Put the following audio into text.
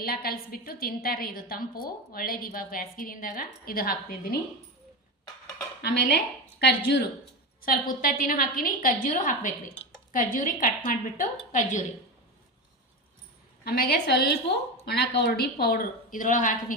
ಎಲ್ಲ ಕಲಿಸ್ಬಿಟ್ಟು ತಿಂತಾರೆ. ಇದು ತಂಪು ಒಳ್ಳೇದು. ಇವಾಗ ಬ್ಯಾಸ್ಗಿದಿಂದಾಗ ಇದು ಹಾಕ್ತಿದ್ದೀನಿ. ಆಮೇಲೆ ಖರ್ಜೂರು ಸ್ವಲ್ಪ ಉತ್ತತ್ತಿನೂ ಹಾಕಿನಿ, ಖರ್ಜೂರು ಹಾಕ್ಬೇಕ್ರಿ. ಖರ್ಜೂರಿ ಕಟ್ ಮಾಡಿಬಿಟ್ಟು ಖರ್ಜೂರಿ. ಆಮ್ಯಾಗೆ ಸ್ವಲ್ಪ ಒಣ ಕೌರ್ಡಿ ಪೌಡ್ರು ಇದ್ರೊಳಗೆ ಹಾಕಿನಿ.